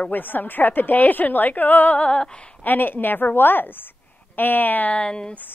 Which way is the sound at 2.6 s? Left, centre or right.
Left.